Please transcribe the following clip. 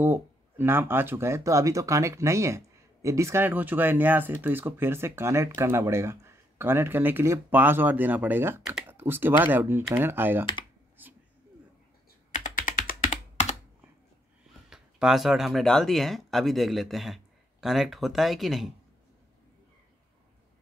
वो नाम आ चुका है। तो अभी तो कनेक्ट नहीं है, ये डिस्कनेक्ट हो चुका है नया से, तो इसको फिर से कनेक्ट करना पड़ेगा। कनेक्ट करने के लिए पासवर्ड देना पड़ेगा, उसके बाद एडमिन पैनल आएगा। पासवर्ड हमने डाल दिए हैं, अभी देख लेते हैं कनेक्ट होता है कि नहीं।